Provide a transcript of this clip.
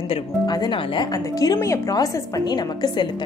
இறந்துருவோம். அதனால அந்த கிருமியை ப்ராசஸ் பண்ணி நமக்கு செலுத்தணும்.